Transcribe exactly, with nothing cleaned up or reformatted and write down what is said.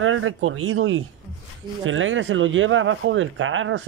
El recorrido y si el aire se lo lleva abajo del carro.